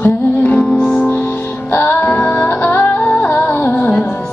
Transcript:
Us.